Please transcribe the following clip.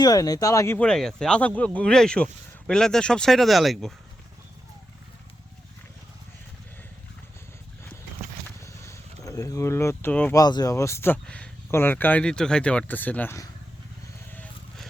হয় নাই, তারা কি পড়ে গেছে। আচ্ছা ঘুরে আইসো, ওইলাতে সব সাইডে দেওয়া লাগবো। এগুলো তো বাজে অবস্থা, কলার কাহিনী তো খাইতে পারতেছে না।